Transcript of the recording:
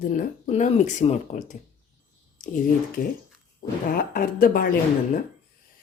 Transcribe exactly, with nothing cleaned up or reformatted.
ಇದನ್ನು ಪುನಃ ಮಿಕ್ಸಿ ಮಾಡ್ಕೊಳ್ತೀವಿ. ಈಗ ಇದಕ್ಕೆ ಒಂದು ಅರ್ಧ ಬಾಳೆಹಣ್ಣನ್ನು.